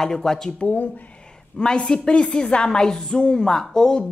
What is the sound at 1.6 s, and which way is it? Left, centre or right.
A woman's voice, centre.